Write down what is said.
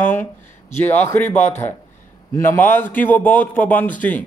हूँ, ये आखिरी बात है। नमाज की वो बहुत पाबंद थी।